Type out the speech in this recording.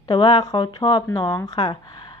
แต่ว่าเขาชอบน้องค่ะ